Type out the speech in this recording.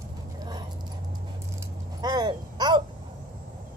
Good. And out.